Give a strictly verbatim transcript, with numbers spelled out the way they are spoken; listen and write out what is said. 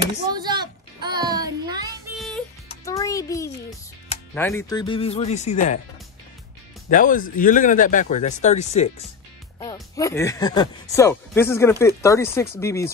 Blows up uh, ninety-three B Bs. ninety-three B Bs? Where do you see that? That was, you're looking at that backwards. That's thirty-six. Oh. Yeah. So this is gonna fit thirty-six B Bs.